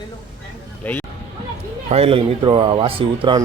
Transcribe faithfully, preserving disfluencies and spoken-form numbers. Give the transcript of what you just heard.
Final મિત્રો, આ વાસી ઉત્તરાયણ.